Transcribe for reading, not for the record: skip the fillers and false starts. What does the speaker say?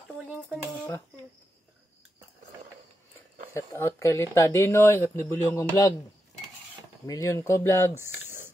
Tulin ko na yung Shout out kay Lita Dinoy at Nibulyon Kong Vlog. Million Ko Vlogs.